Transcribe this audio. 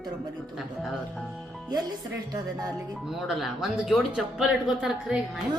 ಮನೆ ತುಂಬ. ಹೌದ್ ಹೌದ್. ಎಲ್ಲಿ ಶ್ರೇಷ್ಠ ಅದನ ಅಲ್ಲಿಗೆ? ನೋಡಲ್ಲ, ಒಂದು ಜೋಡಿ ಚಪ್ಪಲ್ ಇಟ್ಕೋತಾರ ಖರೆ.